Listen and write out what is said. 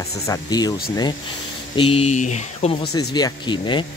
Graças a Deus, né? E como vocês veem aqui, né?